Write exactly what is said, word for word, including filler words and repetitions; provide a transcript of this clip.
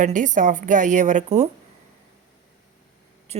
అండి, సాఫ్ట్గా అయ్యే వరకు.